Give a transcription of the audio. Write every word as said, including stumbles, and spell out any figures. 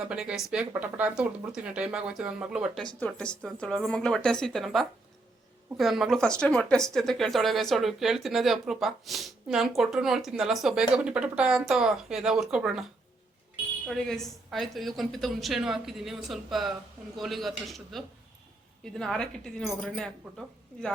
ಬನ್ನಿ ಗೈಸ್, ಬೇಗ ಪಟ ಪಟ ಅಂತ ಹುರಿದ್ಬಿಡ್ತೀನಿ, ಟೈಮ್ ಆಗೋಯ್ತು. ನನ್ನ ಮಗಳು ಹೊಟ್ಟೆ ಹಸಿತು, ಹೊಟ್ಟೆ ಹಸಿತು ಅಂತ. ನನ್ನ ಮಗಳು ಹೊಟ್ಟೆ ಹಸಿತೇನಪ್ಪ? ಓಕೆ, ನನ್ನ ಮಗಳು ಫಸ್ಟ್ ಟೈಮ್ ಹೊಟ್ಟೆ ಹಸಿತೆ ಅಂತ ಕೇಳ್ತಾಳೆ ಗೈಸ್. ಅವಳು ಕೇಳಿ ತಿನ್ನೋದೇ ಅಪರೂಪ. ನಾನು ಕೊಟ್ಟರು ನೋಡಿ ತಿನ್ನಲ್ಲ. ಸೊ ಬೇಗ ಬನ್ನಿ, ಪಟ ಪಟ ಅಂತ ಎದ ಹುರ್ಕೊಬಿಡೋಣ. ನೋಡಿ ಗೈಸ್, ಆಯಿತು. ಇದಕ್ಕೊಂದು ಪಿತ್ತ ಹುಣಸೆಹಣ್ಣು ಹಾಕಿದ್ದೀನಿ ಒಂದು ಸ್ವಲ್ಪ, ಒಂದು ಗೋಲಿಗೆ ಹತ್ತಷ್ಟದ್ದು. ಇದನ್ನು ಆರಕ್ಕಿಟ್ಟಿದ್ದೀನಿ ಒಗ್ಗರಣೆ ಹಾಕ್ಬಿಟ್ಟು. ಇದು.